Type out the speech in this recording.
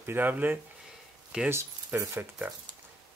Respirable, que es perfecta.